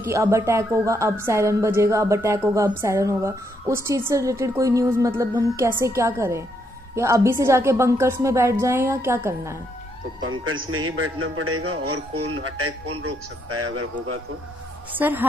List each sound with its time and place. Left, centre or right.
0.0 s a woman's voice: centre
10.4 s a man's voice: right
15.0 s a woman's voice: centre